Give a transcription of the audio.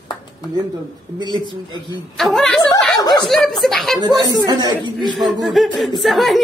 من إمتى بتحبي الأسود أكيد؟ هو أنا عشان ما عنديش لبس بحب أنا بقالي أسود. سنة أكيد مش موجود. ثواني.